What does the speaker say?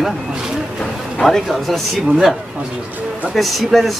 हरेक सिप हुन्छ र त्यो सिपलाई चाहिँ।